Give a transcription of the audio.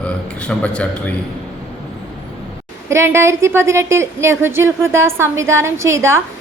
കൃഷ്ണൻ പച്ചാട്രി. 2018-ൽ നെഹ്ജുൽ ഹൃദ സംവിധാനം ചെയ്ത.